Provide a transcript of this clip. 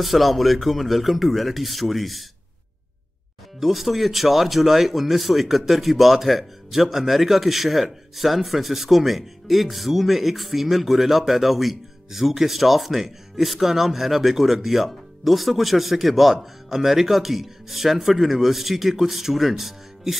अस्सलाम वालेकुम and welcome to reality stories. दोस्तों, ये 4 जुलाई 1971 की बात है जब अमेरिका के शहर सैन फ्रांसिस्को में एक जू में एक फीमेल गोरिल्ला पैदा हुई। जू के स्टाफ ने इसका नाम हैना बेको रख दिया। दोस्तों, कुछ अरसे के बाद अमेरिका की स्टैनफोर्ड यूनिवर्सिटी के कुछ स्टूडेंट्स इसी